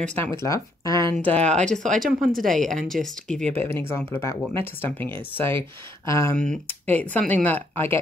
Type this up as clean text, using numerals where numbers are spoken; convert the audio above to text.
Stamp with Love, and I just thought I'd jump on today and just give you a bit of an example about what metal stamping is. So it's something that I get